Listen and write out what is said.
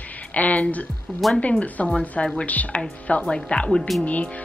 And one thing that someone said, which I felt like that would be me,